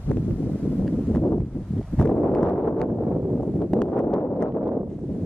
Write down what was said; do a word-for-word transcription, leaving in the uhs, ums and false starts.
(no speech)